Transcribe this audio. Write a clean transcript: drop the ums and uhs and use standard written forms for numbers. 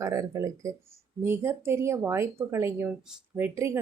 மிகப்பெரிய வாய்ப்புகளையும் வெற்றிகளையும்.